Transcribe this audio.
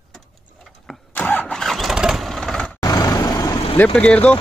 Lift घेर दो।